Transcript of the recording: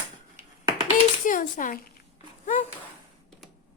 Ne istiyorsun sen? Ha?